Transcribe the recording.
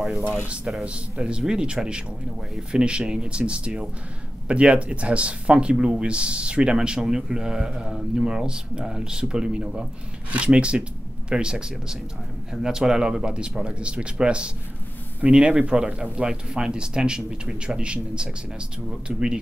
Lugs that is really traditional in a way, finishing, it's in steel, but yet it has funky blue with three-dimensional numerals, Super Luminova, which makes it very sexy at the same time. And that's what I love about this product, is to express, I mean, in every product, I would like to find this tension between tradition and sexiness to really